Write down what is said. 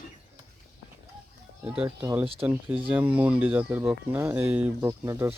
এটা একটা Holstein Friesian মুন্ডি জাতের বকনা। এই বকনাটার।